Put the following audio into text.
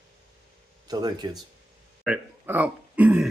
Till then, kids. All right. Well,